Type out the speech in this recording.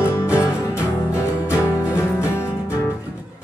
(no speech)